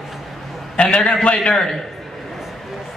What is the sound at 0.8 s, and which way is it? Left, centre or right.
Speech, left.